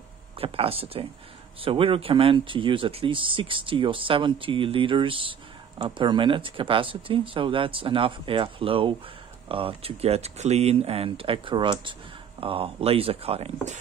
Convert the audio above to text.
capacity. So we recommend to use at least 60 or 70 liters per minute capacity. So that's enough airflow to get clean and accurate laser cutting.